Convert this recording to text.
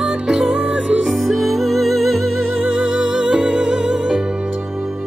Cause was served.